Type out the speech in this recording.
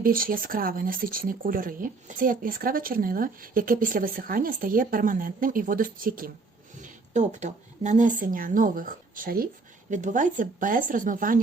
Більш яскраві насичені кольори. Це як яскраве чорнило, яке після висихання стає перманентним і водостійким. Тобто нанесення нових шарів відбувається без розмивання.